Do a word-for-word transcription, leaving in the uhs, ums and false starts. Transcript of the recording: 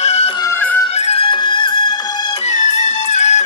(no speech)